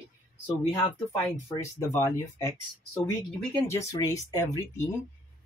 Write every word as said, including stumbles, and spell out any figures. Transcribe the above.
So we have to find first the value of x. So we, we can just raise everything.